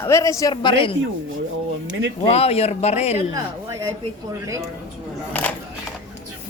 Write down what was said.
Where is your baril? Late you, or a minute. Wow, your baril. Why I paid for late?